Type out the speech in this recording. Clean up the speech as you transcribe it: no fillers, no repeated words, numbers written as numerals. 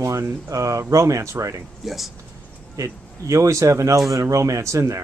One, romance writing. Yes. You always have an element of romance in there.